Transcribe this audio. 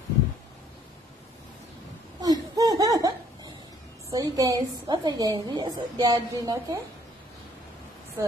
So you guys, what are you guys? Yes, they are doing okay? So.